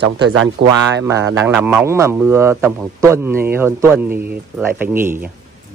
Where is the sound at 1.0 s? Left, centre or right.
Centre.